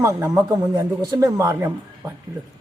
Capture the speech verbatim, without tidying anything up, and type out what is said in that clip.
మాకు నమ్మకం ఉంది. అందుకోసం మేము మారినాం పార్టీలో.